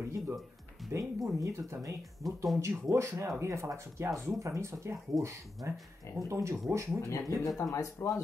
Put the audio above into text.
Bem bonito também, no tom de roxo, né? Alguém vai falar que isso aqui é azul, pra mim isso aqui é roxo, né? É, um tom de roxo muito bonito. A minha câmera tá mais pro azul.